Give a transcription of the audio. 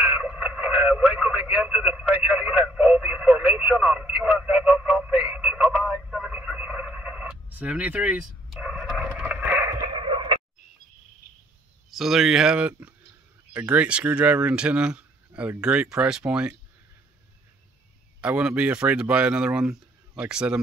Welcome again to the special event. All the information on QSL.com page. Bye-bye, 73. 73s. So there you have it. A great screwdriver antenna at a great price point. I wouldn't be afraid to buy another one. Like I said, I'm